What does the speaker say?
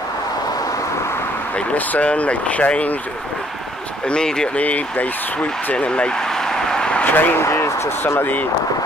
They listened, they changed immediately, they swooped in and made changes to some of the